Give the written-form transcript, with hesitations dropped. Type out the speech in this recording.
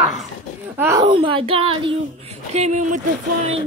Oh my god, you came in with the flying.